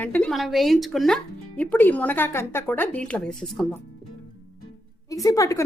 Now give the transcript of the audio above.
వెంటనే మనం వేయించుకున్న ఇప్పుడు ఈ మునగాకంతా కూడా దీంట్లో వేసేసుకుందాం. మిక్సీ పట్టుకున్న.